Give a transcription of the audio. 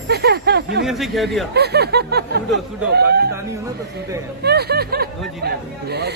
Genius ही कह दिया। Pseudo pseudo Pakistani हो ना तो सूडे हैं। No genius.